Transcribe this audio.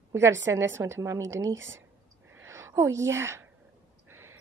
We got to send this one to Mommy Denise. Oh, yeah.